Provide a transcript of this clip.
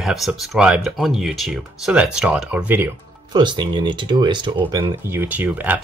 Have subscribed on YouTube. So let's start our video. First thing you need to do is to open YouTube app.